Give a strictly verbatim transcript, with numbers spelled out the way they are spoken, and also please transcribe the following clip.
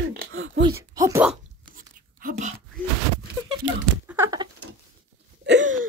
Wait, hoppa! Hoppa. No.